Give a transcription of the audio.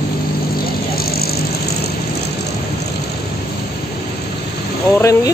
Oren gitu.